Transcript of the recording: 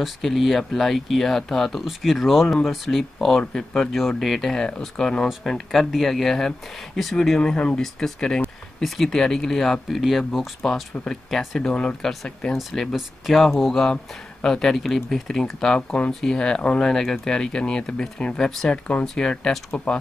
के लिए अप्लाई किया था तो उसकी roll number slip और पेपर जो डेट है उसका अनाउंसमेंट कर दिया गया है। इस वीडियो में हम डिस्कस करेंगे इसकी तैयारी के लिए आप PDF books, past paper कैसे डाउनलोड कर सकते हैं, सिलेबस क्या होगा, तैयारी के लिए बेहतरीन किताब कौन सी है, ऑनलाइन अगर तैयारी करनी है तो बेहतरीन वेबसाइट कौन सी है, टेस्ट को पास।